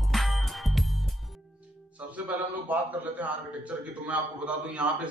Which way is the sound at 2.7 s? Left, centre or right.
Right.